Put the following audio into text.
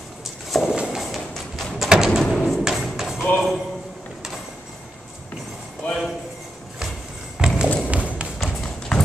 Go. Play.